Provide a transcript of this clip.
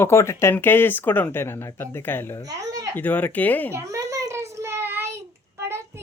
ఒక్కొక్కటి 10 kgs కూడా ఉంటాయి నాన్న పెద్ద కాయలు. ఇదివరకే.